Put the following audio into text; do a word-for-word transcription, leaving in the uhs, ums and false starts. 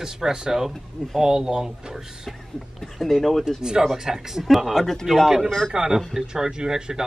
Espresso, all long pours. And they know what this means. Starbucks hacks. Uh-huh. Under three Don't get an dollars. Americano. They charge you an extra dollar.